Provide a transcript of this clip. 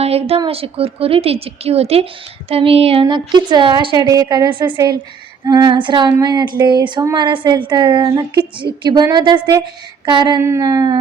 एकदम अशी कुरकुरीत ही चिक्की होती. तर मी नक्कीच आषाढी एकादश असेल, श्रावण महिन्यातले सोमवार असेल तर नक्कीच चिक्की बनवत असते, कारण.